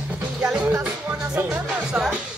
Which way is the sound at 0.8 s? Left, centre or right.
Centre.